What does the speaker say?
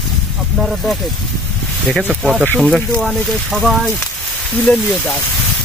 আপনারা দেখেন, দেখেছো কত সুন্দর, কিন্তু অনেকে সবাই তুলে নিয়ে যায়।